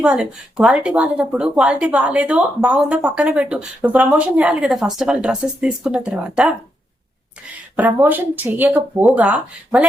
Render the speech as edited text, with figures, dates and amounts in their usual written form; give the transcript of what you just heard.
బాగాలేవు. క్వాలిటీ బాగాలేనప్పుడు క్వాలిటీ బాగాలేదో బాగుందో పక్కన పెట్టు, నువ్వు ప్రమోషన్ చేయాలి కదా. First of all dresses తీసుకున్న తర్వాత ప్రమోషన్ చెయ్యకపోగా మళ్ళీ.